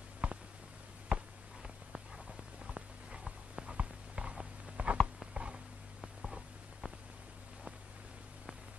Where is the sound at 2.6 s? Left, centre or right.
Right.